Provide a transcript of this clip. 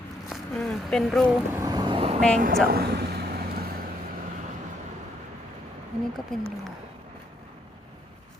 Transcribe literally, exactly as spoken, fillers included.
อืม เป็นรูแมงเจาะ อันนี้ก็เป็นรู